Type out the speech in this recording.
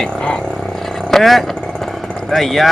હા. એ યાર.